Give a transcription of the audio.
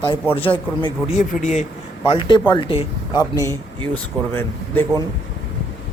তাই পর্যায়ক্রমে ঘুরিয়ে ফিরিয়ে পাল্টে পাল্টে আপনি ইউজ করবেন। দেখুন।